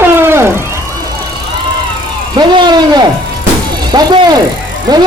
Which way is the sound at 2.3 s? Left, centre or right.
Right.